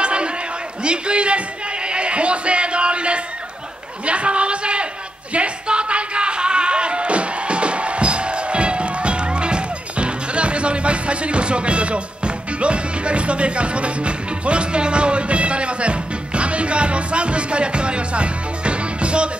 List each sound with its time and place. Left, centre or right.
0.0 s crowd: right
0.8 s a man's voice: right
1.9 s music: right
4.0 s a sound: right
5.3 s music: right